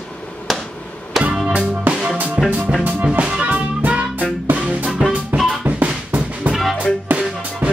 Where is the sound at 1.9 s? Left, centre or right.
Right.